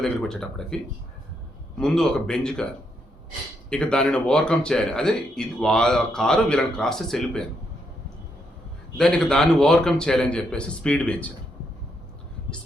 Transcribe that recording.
దగ్గరికి వచ్చేటప్పటికి ముందు ఒక బెంజ్ కారు, ఇక దానిని ఓవర్కమ్ చేయాలి. అదే ఇది కారు వీళ్ళని క్రాస్ చేసి వెళ్ళిపోయారు. దాన్ని ఓవర్కమ్ చేయాలని చెప్పేసి స్పీడ్ పెంచారు.